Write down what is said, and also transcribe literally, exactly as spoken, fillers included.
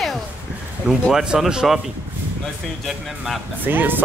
Não pode, só no shopping. Nós sem o Jack não é nada. Sem, só.